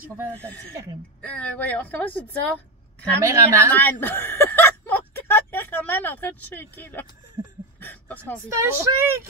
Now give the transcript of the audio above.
On va un petit Karine. Voyons, comment tu dis ça? Caméraman. Mon caméraman est en train de shaker, là. Parce qu'on C'est un shake!